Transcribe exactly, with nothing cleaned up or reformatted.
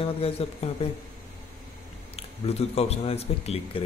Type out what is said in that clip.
बाद गाइस आपको यहाँ पे ब्लूटूथ का ऑप्शन है, इस पर क्लिक करें।